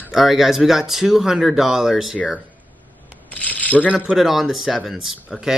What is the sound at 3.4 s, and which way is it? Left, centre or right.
Speech, left.